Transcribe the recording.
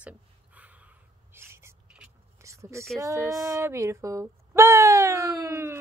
So, you see this? This looks so beautiful. Boom!